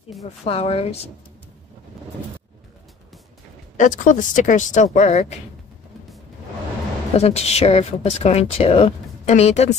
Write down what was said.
These were flowers. That's cool, the stickers still work. Wasn't too sure if it was going to. I mean, it doesn't